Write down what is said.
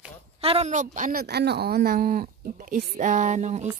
Haron Rob, ano oh, ng is.